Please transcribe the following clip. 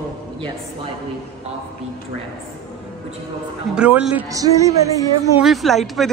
Yet slightly offbeat dress, which evokes Bro, literally मैंने ये movie flight पे।